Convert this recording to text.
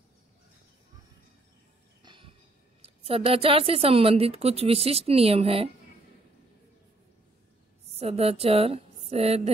सदाचार से संबंधित कुछ विशिष्ट नियम हैं। सदाचार।